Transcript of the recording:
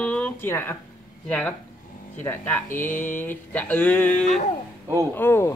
ชี้หน้า ชี้หน้าก่อน ชี้หน้า จ๊ะเอ๋ จ๊ะเอ๋ โอ้ โอ้